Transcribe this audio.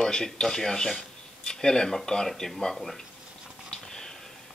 Toi sitten tosiaan se hedelmäkarkin makuinen.